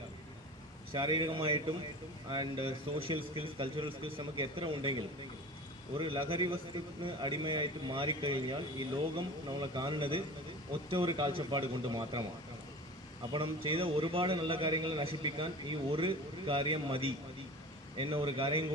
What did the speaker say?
ശാരീരികമായിട്ടും and social skills, cultural skills നമുക്ക് എത്ര ഉണ്ടെങ്കിലും ഒരു ലഹരി വസ്തുവിന് അടിമയായിട്ട് മാറിക്കഴിഞ്ഞാൽ ഈ ലോകം നമ്മളെ കാണുന്നത് ഒറ്റ ഒരു കാഴ്ചപ്പാട് കൊണ്ട് മാത്രമാണ്. അപ്പോൾ നാം ചെയ്ത ഒരുപാട് നല്ല കാര്യങ്ങൾ നശിപ്പിക്കാൻ ഈ ഒരു കാര്യം മതി എന്ന ഒരു കാര്യം.